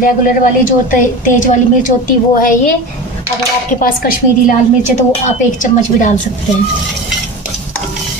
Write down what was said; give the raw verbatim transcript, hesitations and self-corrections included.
Regular वाली जो ते, तेज वाली मिर्च होती है वो है ये। अगर आपके पास कश्मीरी लाल मिर्च है तो वो आप एक चम्मच भी डाल सकते हैं।